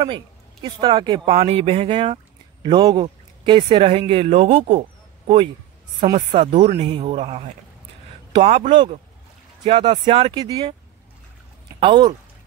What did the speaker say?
में किस तरह के पानी बह गया, लोग कैसे रहेंगे, लोगों को कोई समस्या दूर नहीं हो रहा है। तो आप लोग ज़्यादा शेयर कीजिए और।